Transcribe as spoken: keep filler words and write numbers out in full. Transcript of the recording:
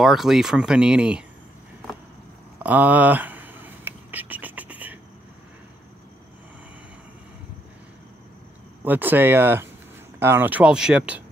Barkley from Panini. Uh, let's say, uh, I don't know, twelve shipped.